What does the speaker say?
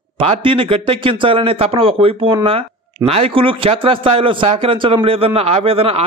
పార్టీని గట్టెక్కించాలనే తపన ఒకవైపు ఉన్నా నాయకులు క్షేత్రస్థాయిలో సహకరించడం లేదన్న ఆవేదన.